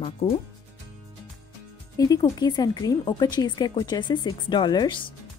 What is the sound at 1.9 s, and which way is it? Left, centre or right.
Speech, centre.